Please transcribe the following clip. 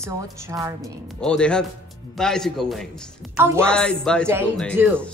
So charming. Oh, they have bicycle lanes. Oh, wide yes, bicycle lanes. They do.